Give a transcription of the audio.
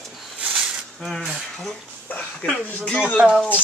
Alright. I don't even know how.